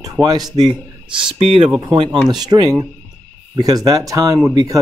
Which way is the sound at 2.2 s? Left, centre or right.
Right.